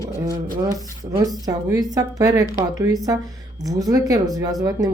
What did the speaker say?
Розтягується, перекатується, вузлики розв'язувати не.